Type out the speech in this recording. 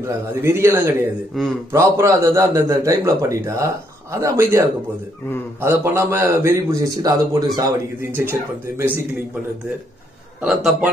அது வெறியெல்லாம் கிடையாது. ப்ராப்பரா அதை தான் அந்தந்த டைம்ல பண்ணிட்டா அது அமைதியா இருக்க போகுது. அதை பண்ணாம வெறி பிடிச்சி வச்சுட்டு அதை போட்டு சாவடிக்கிறது, இன்ஜெக்ஷன் பண்றது, மெர்சி கில்லிங் பண்றது, அதெல்லாம் தப்பான.